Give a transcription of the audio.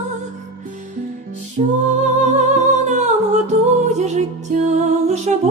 Що нам готує життя, лише.